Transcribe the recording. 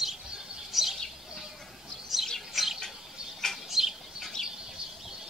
(no speech)